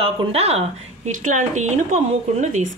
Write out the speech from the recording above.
కాకుండా ఇట్లాంటి ఇనుప మూకుడును తీసుకో.